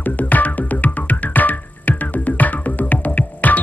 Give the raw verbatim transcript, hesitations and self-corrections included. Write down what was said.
(no speech)